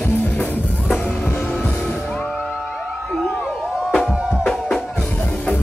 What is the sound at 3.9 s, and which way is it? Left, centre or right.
Music, centre.